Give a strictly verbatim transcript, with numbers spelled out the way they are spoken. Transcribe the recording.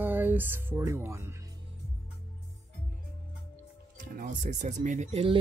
Size forty-one. And also it says made in Italy.